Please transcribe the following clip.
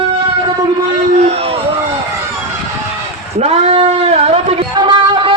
নারায়ে।